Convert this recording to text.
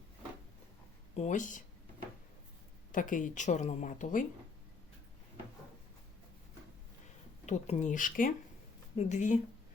Ось такий чорноматовий. Тут ніжки дві.